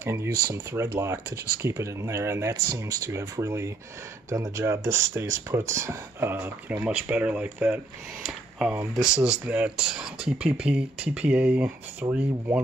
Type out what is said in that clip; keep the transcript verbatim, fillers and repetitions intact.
And used some threadlock to just keep it in there, and that seems to have really done the job. This stays put, uh, you know, much better like that. Um, this is that T P P T P A three one.